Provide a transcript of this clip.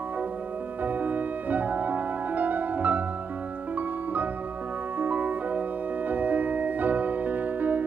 (no speech)